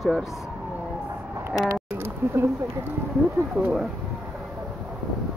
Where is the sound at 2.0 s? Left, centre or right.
Right.